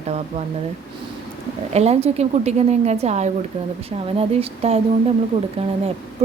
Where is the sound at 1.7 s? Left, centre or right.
Right.